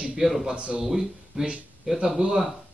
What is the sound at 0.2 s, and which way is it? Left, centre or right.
Speech, centre.